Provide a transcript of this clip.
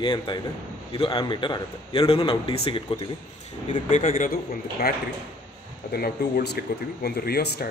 A ಅಂತ ಇದೆ, ಇದು ಆ್ಯಮೀಟರ್ ಆಗುತ್ತೆ. ಎರಡನ್ನೂ ನಾವು DCಗೆ ಇಟ್ಕೋತೀವಿ. ಇದಕ್ಕೆ ಬೇಕಾಗಿರೋದು ಒಂದು ಬ್ಯಾಟ್ರಿ, ಅದನ್ನು ನಾವು 2 ವೋಲ್ಟ್ಸ್ಗೆ ಇಟ್ಕೋತೀವಿ. ಒಂದು ರಿಯೋಸ್ಟ್ಯಾಟ್.